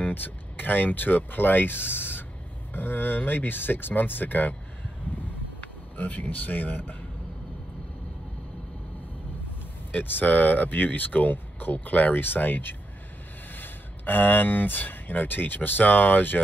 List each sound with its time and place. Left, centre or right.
0.0 s speech: left
5.6 s speech: left
9.9 s speech: left